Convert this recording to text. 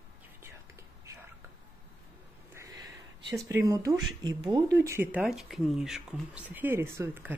Девчатки, жарко. Сейчас приму душ и буду читать книжку. София рисует картину.